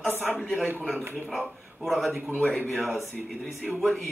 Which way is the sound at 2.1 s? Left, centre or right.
Right.